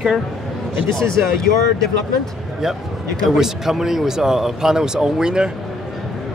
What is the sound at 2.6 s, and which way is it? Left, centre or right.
Speech, centre.